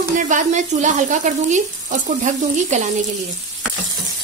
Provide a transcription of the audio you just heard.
Minute बाद मैं चूल्हा हल्का कर दूंगी और उसको ढक दूंगी गलाने के लिए।